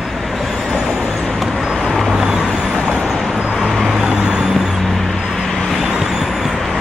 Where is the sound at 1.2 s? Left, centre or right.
Centre.